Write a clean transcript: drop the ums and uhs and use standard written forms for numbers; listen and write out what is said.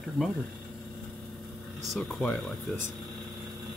Motor. It's so quiet like this.